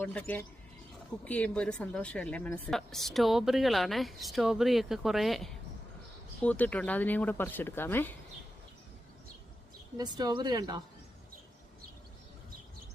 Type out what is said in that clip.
കൊണ്ടൊക്കെ കുക്ക് ചെയ്യുമ്പോൾ ഒരു സന്തോഷമല്ലേ മനസ്സിൽ. സ്ട്രോബെറികളാണ്. സ്ട്രോബെറിയൊക്കെ കുറേ പൂത്തിട്ടുണ്ട്, അതിനെയും കൂടെ പറിച്ചെടുക്കാമേ. എന്റെ സ്ട്രോബെറി കണ്ടോ?